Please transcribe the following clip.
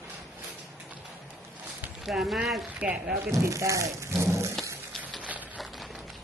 สามารถแกะแล้วไปติดได้